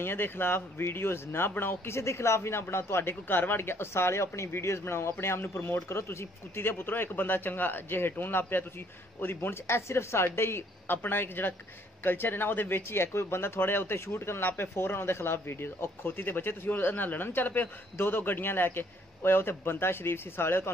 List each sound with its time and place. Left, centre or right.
0.0 s speech: left